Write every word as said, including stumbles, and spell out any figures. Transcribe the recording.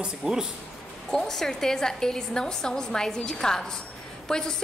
Seguros? Com certeza eles não são os mais indicados, pois o